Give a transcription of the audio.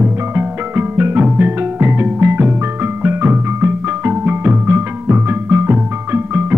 (no speech)